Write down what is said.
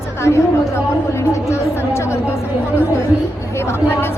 कार्य डॉक्टर अमोल कोल्हे यांचा संच करतो, समूह करतोय. हे वाखाणण्याजोगं.